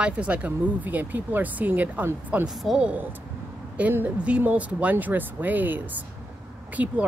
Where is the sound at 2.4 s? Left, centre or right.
Centre.